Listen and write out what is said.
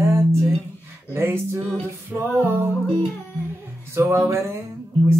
Lace to the floor. So I went in, we